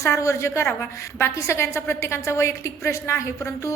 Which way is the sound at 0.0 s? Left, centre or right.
Left.